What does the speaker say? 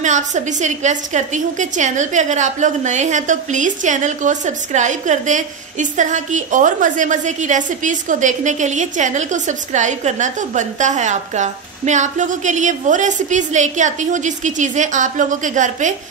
मैं आप सभी से रिक्वेस्ट करती हूँ कि चैनल पे अगर आप लोग नए हैं तो प्लीज़ चैनल को सब्सक्राइब कर दें। इस तरह की और मज़े मज़े की रेसिपीज़ को देखने के लिए चैनल को सब्सक्राइब करना तो बनता है आपका। मैं आप लोगों के लिए वो रेसिपीज़ लेके आती हूँ जिसकी चीज़ें आप लोगों के घर पे।